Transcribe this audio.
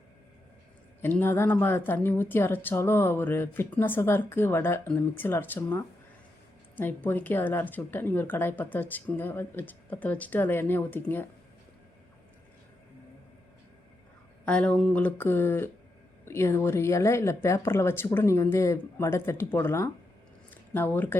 என்ன தான் நம்ம தண்ணி ஊற்றி அரைச்சாலும் ஒரு ஃபிட்னஸாக தான் இருக்குது வடை. அந்த மிக்சியில் அரைச்சோம்னா. நான் இப்போதைக்கு அதில் அரைச்சி விட்டேன். நீங்கள் ஒரு கடாய் பற்ற வச்சுக்கோங்க. பற்ற வச்சுட்டு அதில் எண்ணெயை ஊற்றிக்கங்க. அதில் உங்களுக்கு ஒரு இலை இல்லை பேப்பரில் வச்சு கூட நீங்கள் வந்து வடை தட்டி போடலாம். நான் ஒரு கை.